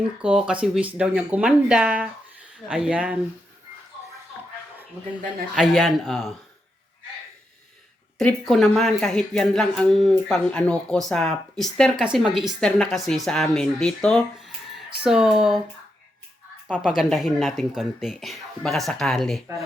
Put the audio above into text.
Ko kasi wish daw niya gumanda. Ayan. Maganda na siya. Ayan, oh. Trip ko naman kahit yan lang ang pang ano ko sa Easter kasi magi-Easter na kasi sa amin dito. So, papagandahin natin konti. Baka sakali.